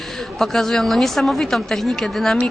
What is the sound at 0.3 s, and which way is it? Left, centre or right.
A man's voice, centre.